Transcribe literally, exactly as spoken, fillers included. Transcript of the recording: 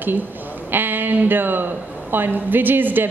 And uh, on Vijay's debut.